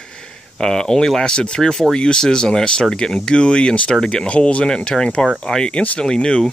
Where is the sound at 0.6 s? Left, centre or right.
Centre.